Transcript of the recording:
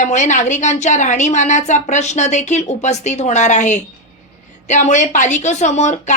त्यामुळे नागरिकांच्या राहणीमानाचा प्रश्न देखील उपस्थित होणार आहे. त्यामुळे पालिकेसमोर.